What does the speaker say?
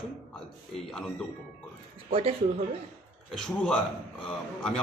আর এই আনন্দ উপভোগ করুন। কয়টা শুরু হবে? শুরু হয় আমি।